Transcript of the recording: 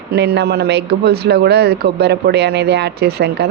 నిన్న మనం ఎగ్ పులుసులో కూడా కొబ్బరి పొడి అనేది యాడ్ చేసాం కదా.